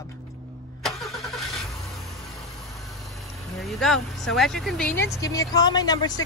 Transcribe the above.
There you go. So at your convenience, give me a call. My number is